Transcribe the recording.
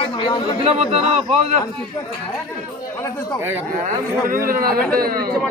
వద్దులే మొత్తం పోదులే.